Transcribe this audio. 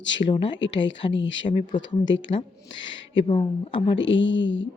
ছিল না, এটা এখানে এসে আমি প্রথম দেখলাম এবং আমার এই।